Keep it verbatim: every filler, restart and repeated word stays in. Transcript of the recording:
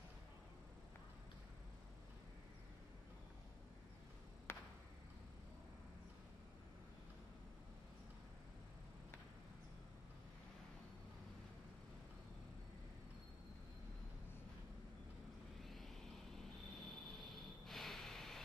(no speech)